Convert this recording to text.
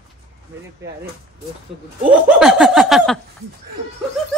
मेरे प्यारे दोस्तों को।